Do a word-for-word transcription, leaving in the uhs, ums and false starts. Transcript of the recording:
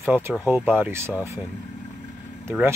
Felt her whole body soften. The rest.